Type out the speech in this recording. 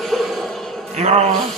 No.